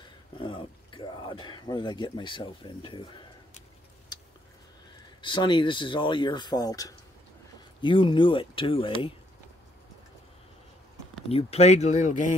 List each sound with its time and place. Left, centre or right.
0.4 s speech: centre
5.2 s speech: centre
11.2 s speech: left